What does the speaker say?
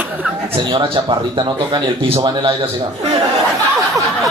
Señora chaparrita, no toca ni el piso, va en el aire así.